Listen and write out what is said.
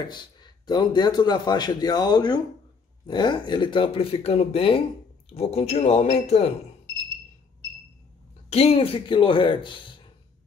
KHz. Então, dentro da faixa de áudio, né, ele está amplificando bem. Vou continuar aumentando. 15 kHz.